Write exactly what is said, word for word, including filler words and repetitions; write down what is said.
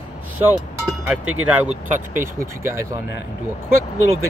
So I figured I would touch base with you guys on that and do a quick little video.